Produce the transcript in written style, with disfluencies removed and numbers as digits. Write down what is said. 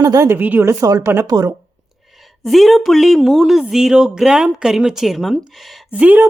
தான் இந்த வீடியோவில் சால்வ் பண்ண போகிறோம். 0.30 கிராம் கரிமச் சேர்மம் 0.